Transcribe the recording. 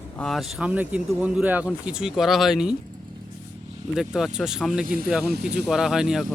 আর সামনে কিন্তু বন্ধুরা এখন কিছুই করা হয়নি, দেখতে পাচ্ছ সামনে কিন্তু এখন কিছু করা হয়নি এখন।